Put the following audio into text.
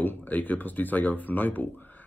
He could possibly take over from Noble.